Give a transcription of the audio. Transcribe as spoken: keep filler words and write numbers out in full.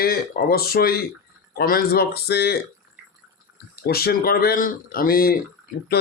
অবশ্যই কমেন্টস বক্সে কোশ্চেন করবেন, আমি উত্তর।